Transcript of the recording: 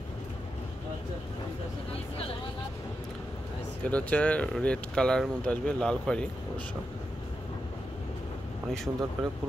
এটা হচ্ছে রেড কালারের মধ্যে আসবে, লাল খয়েরি অবশ্য, অনেক সুন্দর করে পুরো।